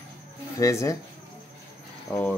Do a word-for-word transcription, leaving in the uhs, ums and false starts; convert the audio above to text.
Phase है और।